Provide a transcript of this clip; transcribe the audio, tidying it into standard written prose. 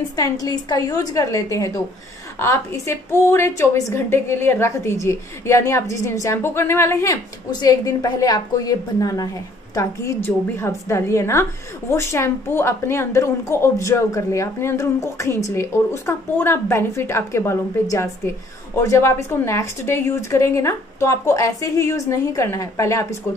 Instantly इसका use कर लेते हैं तो आप इसे पूरे 24 घंटे के लिए रख दीजिए, यानी आप जिस दिन शैम्पू करने वाले हैं उसे एक दिन पहले आपको ये बनाना है, ताकि जो भी हर्ब्स डाली है ना वो शैम्पू अपने अंदर उनको ऑब्जर्व कर ले, अपने अंदर उनको खींच ले और उसका पूरा बेनिफिट आपके बालों पे जा सके। और जब आप इसको next day use करेंगे ना तो आपको ऐसे ही यूज नहीं करना है, पहले आप इसको